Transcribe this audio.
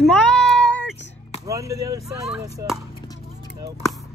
Smart! Run to the other side, Alyssa. Nope.